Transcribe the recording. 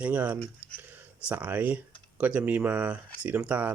ช้งาน สายก็จะมีมาสีน้ำตาล